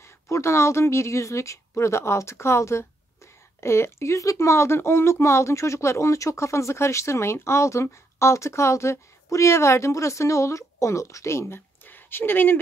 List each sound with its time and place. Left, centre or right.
0.0 s speech: left